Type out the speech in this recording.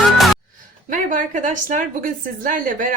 Merhaba arkadaşlar, bugün sizlerle beraber